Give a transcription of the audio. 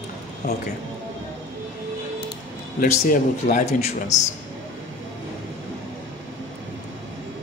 Okay, let's see about life insurance.